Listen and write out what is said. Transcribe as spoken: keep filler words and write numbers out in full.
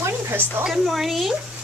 Morning, Crystal. Good morning.